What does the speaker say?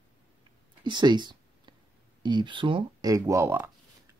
e 6. Y é igual a